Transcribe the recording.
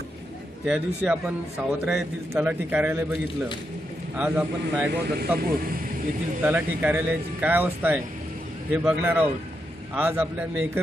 त्या दिवशी आपण सावत्रा येथील तलाठी कार्यालय बघितलं. आज आपण नायगाव दत्तापूर येथील तलाठी कार्यालयाची काय अवस्था आहे हे बघणार आहोत. आज आपल्या मेहकर.